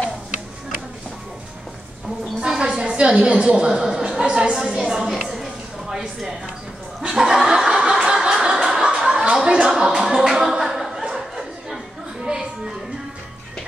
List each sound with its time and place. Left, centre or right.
2.5 s a sound: centre
2.9 s a woman's voice: right
4.8 s a woman's voice: centre
7.1 s chuckle: centre
8.8 s a sound: centre
10.0 s music: centre
10.3 s a woman's voice: centre
10.6 s a sound: centre
12.3 s music: centre